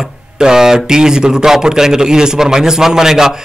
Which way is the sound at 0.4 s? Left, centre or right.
Centre.